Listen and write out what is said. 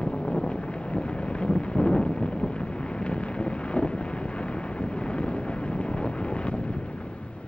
(no speech)